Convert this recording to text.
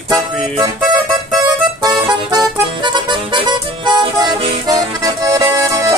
Beep.